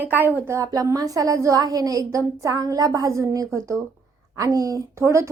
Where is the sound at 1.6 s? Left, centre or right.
Right.